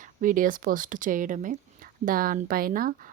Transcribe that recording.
Videos post చేయడమే. దానిపైన.